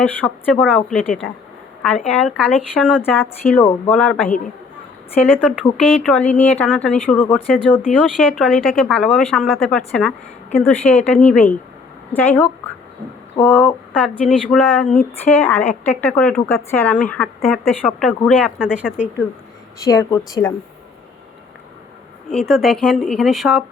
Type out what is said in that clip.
সবচেয়ে বড় আউটলেট এটা। আর এর কালেকশানও যা ছিল বলার বাহিরে। ছেলে তো ঢুকেই ট্রলি নিয়ে টানাটানি শুরু করছে, যদিও সে ট্রলিটাকে ভালোভাবে সামলাতে পারছে না, কিন্তু সে এটা নিবেই। যাই হোক, ও তার জিনিসগুলা নিচ্ছে আর একটা একটা করে ঢুকাচ্ছে, আর আমি হাঁটতে হাঁটতে সবটা ঘুরে আপনাদের সাথে একটু শেয়ার করছিলাম। এই তো দেখেন, এখানে সব।